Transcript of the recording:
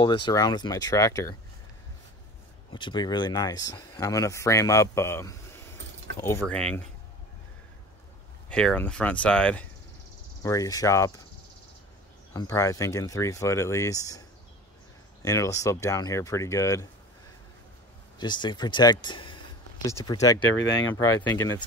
Pull this around with my tractor, which will be really nice. I'm gonna frame up a overhang here on the front side where you shop. I'm probably thinking 3 foot at least, and it'll slope down here pretty good just to protect everything. I'm probably thinking it's